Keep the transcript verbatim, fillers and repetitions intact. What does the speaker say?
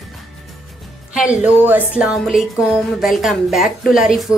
Hello, अस्सलाम वालेकुम, welcome back to Lari food.